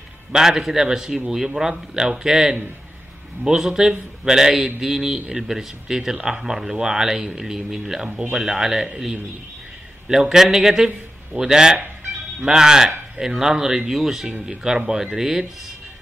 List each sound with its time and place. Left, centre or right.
0.3 s speech: centre